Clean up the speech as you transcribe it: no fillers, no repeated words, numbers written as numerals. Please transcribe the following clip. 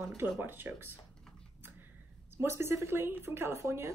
On globe artichokes. More specifically from California.